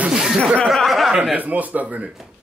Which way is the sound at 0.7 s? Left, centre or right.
Centre.